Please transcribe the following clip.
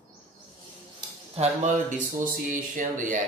Thermal dissociation reaction.